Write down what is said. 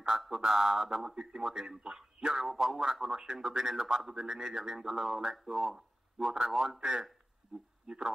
Da moltissimo tempo. Io avevo paura, conoscendo bene il Leopardo delle Nevi, avendolo letto due o tre volte, di trovare